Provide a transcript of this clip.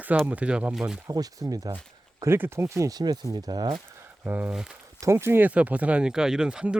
식사 한번 대접 한번 하고 싶습니다. 그렇게 통증이 심했습니다. 통증에서 벗어나니까 이런 산들.